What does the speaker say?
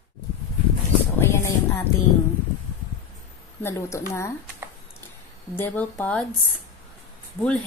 So, ayan na yung ating naluto na devil pods, bull.